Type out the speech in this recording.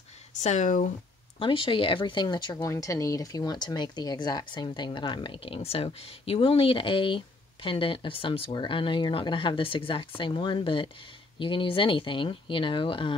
So let me show you everything that you're going to need if you want to make the exact same thing that I'm making. So you will need a pendant of some sort. I know you're not going to have this exact same one, but you can use anything, you know.